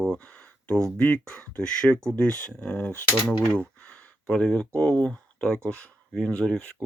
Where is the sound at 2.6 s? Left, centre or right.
Left.